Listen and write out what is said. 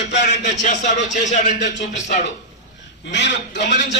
చెప్పాడంటే చేస్తాడు, చేశాడంటే చూపిస్తాడు. మీరు గమనించ.